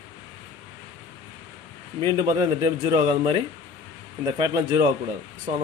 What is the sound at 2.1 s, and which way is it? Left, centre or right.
Speech, centre.